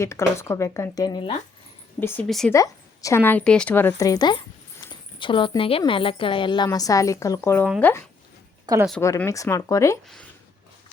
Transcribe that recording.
ಹಿಟ್ಟು ಕಲಸ್ಕೋಬೇಕಂತೇನಿಲ್ಲ, ಬಿಸಿ ಬಿಸಿದ ಚೆನ್ನಾಗಿ ಟೇಸ್ಟ್ ಬರುತ್ತೆ ರೀ ಇದು. ಚಲೋ ಹೊತ್ನಾಗೆ ಮೇಲೆ ಕೆಳ ಎಲ್ಲ ಮಸಾಲೆ ಕಲ್ಕೊಳ್ಳುವಂಗೆ ಕಲಸ್ಕೋರಿ, ಮಿಕ್ಸ್ ಮಾಡ್ಕೋರಿ.